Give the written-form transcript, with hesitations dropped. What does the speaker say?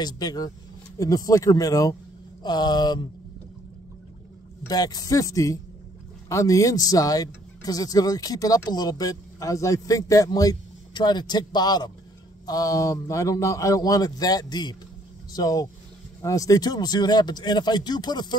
Bigger in the Flicker Minnow, back 50 on the inside, because it's going to keep it up a little bit, as I think that might try to tick bottom. I don't know. I don't want it that deep. So stay tuned. We'll see what happens. And if I do put a